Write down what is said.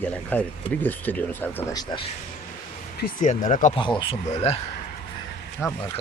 Gelen gayretleri gösteriyoruz arkadaşlar. Pis diyenlere kapak olsun böyle. Tamam.